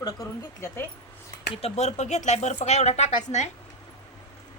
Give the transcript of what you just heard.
तुकडं करून घेतल्या ते. इथं बर्फ घेतलाय, बर्फ काय एवढा टाकायचा नाही.